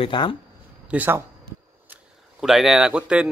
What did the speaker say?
18 như sau. Cục đẩy này là có tên.